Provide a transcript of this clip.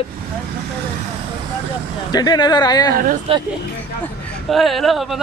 झंडे नजर आए हैं। हेलो।